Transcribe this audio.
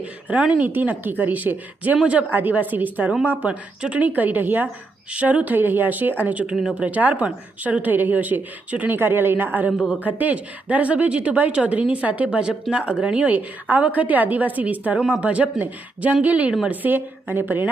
રણનીતિ નક્કી કરી છે, જે મુજબ આદિવાસી વિસ્તારોમાં પણ ચૂંટણી કરી રહ્યા શરૂ થઈ રહ્યા છે અને ચૂંટણીનો પ્રચાર પણ શરૂ થઈ રહ્યો છે. ચૂંટણી કાર્યાલયના આરંભ વખતે જ ધારાસભ્ય જીતુભાઈ ચૌધરીની સાથે ભાજપના અગ્રણીઓએ આ વખતે આદિવાસી વિસ્તારોમાં ભાજપને જંગી લીડ મળશે અને પરિણામ.